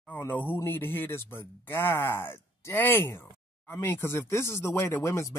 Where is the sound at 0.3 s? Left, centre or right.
Left.